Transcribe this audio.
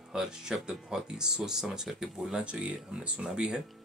हर शब्द बहुत ही सोच समझ करके बोलना चाहिए, हमने सुना भी है।